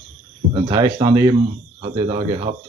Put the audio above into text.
Ein Teich daneben hat er da gehabt.